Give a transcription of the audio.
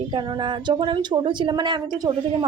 কেননা যখন আমি ছোটো ছিলাম, মানে আমি তো ছোটো থেকে।